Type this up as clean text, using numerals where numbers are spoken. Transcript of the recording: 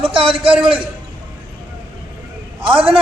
ತಾಲೂಕಾ ಅಧಿಕಾರಿಗಳಿಗೆ. ಅದನ್ನ.